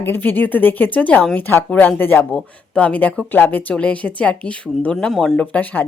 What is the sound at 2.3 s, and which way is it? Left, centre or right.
Speech, left.